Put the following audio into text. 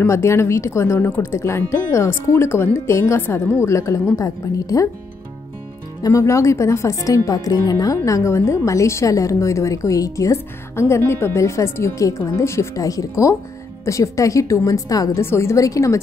மத்தியானம் வீட்டுக்கு வந்தோடனே கொடுத்துக்கலான்ட்டு ஸ்கூலுக்கு வந்து தேங்காய் சாதமும் உருளைக்கிழங்கும் பேக் பண்ணிட்டேன். நம்ம vlog இப்போ தான் ஃபஸ்ட் டைம் பார்க்குறீங்கன்னா, நாங்கள் வந்து மலேசியாவில் இருந்தோம் இது வரைக்கும் 8 இயர்ஸ். அங்கேருந்து இப்போ பெல்ஃபாஸ்ட் யூகேக்கு வந்து ஷிஃப்ட் ஆகியிருக்கோம். இப்போ ஷிஃப்ட் ஆகி 2 months தான் ஆகுது. ஸோ இது வரைக்கும் நம்ம